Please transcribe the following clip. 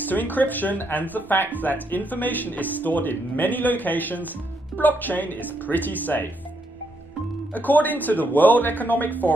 To encryption and the fact that information is stored in many locations, blockchain is pretty safe. According to the World Economic Forum,